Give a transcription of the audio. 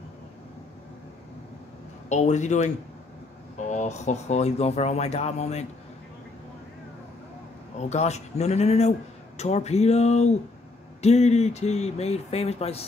Oh, what is he doing? Oh, he's going for oh my god moment. Oh gosh, no, no, no, no, no. Torpedo DDT made famous by